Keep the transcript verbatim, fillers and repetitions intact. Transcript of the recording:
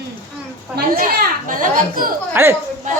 మంచిగా. అరే.